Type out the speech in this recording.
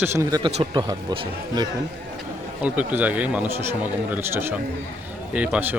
Station ঘিরে একটা ছোট্ট হাট বসে, দেখুন অল্প একটু জায়গায় মানুষের সমাগম রেল স্টেশন। এই পাশে।